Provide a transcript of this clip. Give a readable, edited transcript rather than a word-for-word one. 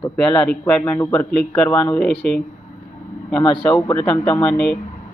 તો પહેલાં રિક્વાયરમેન્ટ ઉપર ક્લિક કરવાનું રહેશે. એમાં સૌ પ્રથમ તમને